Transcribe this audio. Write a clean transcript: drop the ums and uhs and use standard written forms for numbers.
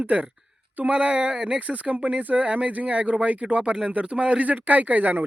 तर तुम्हाला नेक्सस कंपनीचं अमेझिंग ॲग्रोबायो किट वापरल्यानंतर तुम्हाला रिझल्ट काय काय जाणवले?